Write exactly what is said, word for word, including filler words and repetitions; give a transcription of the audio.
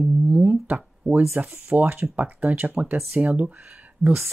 Muita coisa forte, impactante acontecendo no